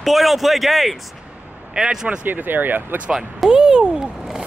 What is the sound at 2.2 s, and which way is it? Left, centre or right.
Speech, right.